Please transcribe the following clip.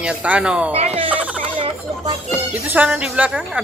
Thanos. Thanos, Thanos, lupa. Itu sana di belakang.